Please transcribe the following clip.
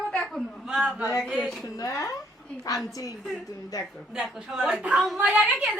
এখনো। বাহ বাহ, দেখো শোনা, কাঞ্চি তুমি দেখো। দেখো সবার আগে। ঠাম্মাই আগে।